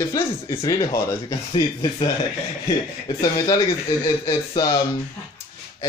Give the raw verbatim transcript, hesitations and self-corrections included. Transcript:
The place is, is really hot, as you can see. It's, it's, a, it's a metallic. It's, it, it, it's um.